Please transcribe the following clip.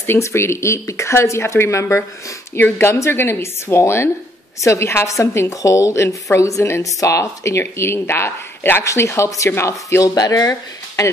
Things for you to eat, because you have to remember your gums are going to be swollen. So if you have something cold and frozen and soft and you're eating that, it actually helps your mouth feel better and it